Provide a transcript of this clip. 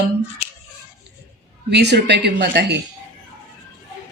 20 रुपये किंमत आहे.